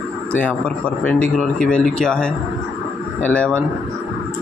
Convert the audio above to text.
तो यहाँ पर परपेंडिकुलर की वैल्यू क्या है, 11।